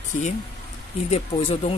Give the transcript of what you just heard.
Aqui. E depois eu dou um